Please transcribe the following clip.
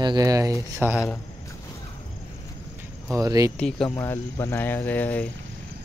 गया है सहारा और रेती का माल बनाया गया है।